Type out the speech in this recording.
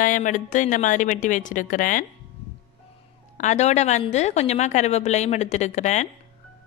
வெங்காயம் எடுத்து இந்த மாதிரி வெட்டி வச்சிருக்கிறேன். அதோட வந்து கொஞ்சமாக கருவேப்பிலையும் எடுத்திருக்கிறேன்.